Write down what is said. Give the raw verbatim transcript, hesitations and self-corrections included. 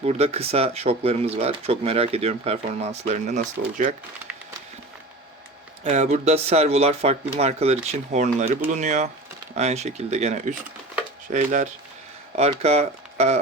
Burada kısa şoklarımız var. Çok merak ediyorum performanslarını nasıl olacak. Ee, burada servolar, farklı markalar için hornları bulunuyor. Aynı şekilde gene üst şeyler. Arka.